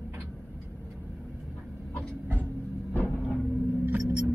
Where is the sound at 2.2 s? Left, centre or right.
Right.